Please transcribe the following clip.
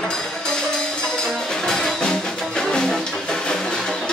(no speech)